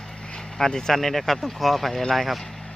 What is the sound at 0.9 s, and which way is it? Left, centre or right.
Speech, centre.